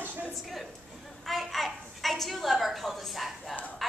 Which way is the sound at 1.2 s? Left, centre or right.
Centre.